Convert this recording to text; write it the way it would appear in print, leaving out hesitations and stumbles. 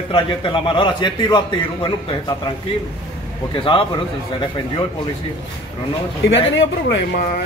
Trayecto en la mano. Ahora, si es tiro a tiro, bueno, usted está tranquilo. Porque sabe, pero se defendió el policía. Pero no, ¿Y había tenido problemas?